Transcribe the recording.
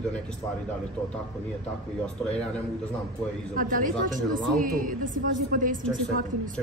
Neke stvari, da li je to tako, nije tako i ostalo, jer ja ne mogu da znam ko je iza. A da li je tačno da si vozio pod dejstvom psihoaktivnih?